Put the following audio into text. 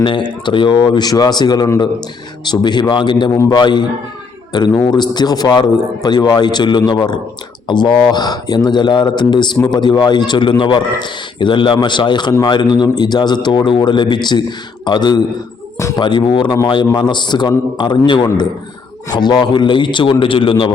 എത്രയോ വിശ്വാസികളുണ്ട്. സുബ്ഹി ബാങ്കിന്റെ മുമ്പായി ഒരു 100 ഇസ്തിഗ്ഫാർ പതിവായി ചൊല്ലുന്നവർ, അള്ളാഹ് എന്ന ജലാലത്തിന്റെ ഇസ്മ പതിവായി ചൊല്ലുന്നവർ, ഇതെല്ലാം മശായിഖന്മാരിൽ നിന്നും ഇജാസത്തോടുകൂടെ ലഭിച്ച് അത് പരിപൂർണമായ മനസ്സ് അറിഞ്ഞുകൊണ്ട് അള്ളാഹു ലയിച്ചുകൊണ്ട് ചൊല്ലുന്നവർ.